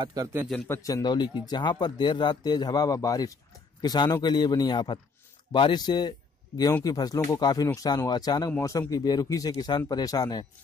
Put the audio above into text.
बात करते हैं जनपद चंदौली की, जहां पर देर रात तेज हवा व बारिश किसानों के लिए बनी आफत। बारिश से गेहूं की फसलों को काफी नुकसान हुआ। अचानक मौसम की बेरुखी से किसान परेशान है।